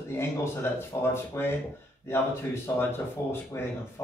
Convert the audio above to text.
The angle, so that's 5 squared. The other two sides are 4 squared and